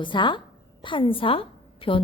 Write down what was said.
의사, 판사,